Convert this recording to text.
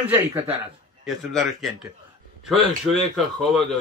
Andrzejka teraz. Jestem zarośnięty. Człowiek człowieka chowa do.